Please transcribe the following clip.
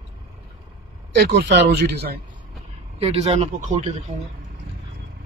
एक और फैरोजी डिज़ाइन, ये डिज़ाइन आपको खोल के दिखाऊंगा।